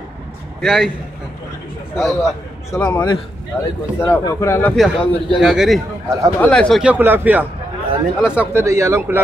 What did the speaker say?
Yayi. Aiwa. Assalamu alaikum. Alaikum salam. Yau kuna lafiya? Ya gari? Alhamdulillah. Allah ya sauke ku lafiya. Amin. Allah sa ku da iyalan ku lafiya.